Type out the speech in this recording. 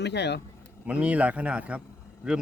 ไม่ใช่เหรอ มันมีหลายขนาดครับ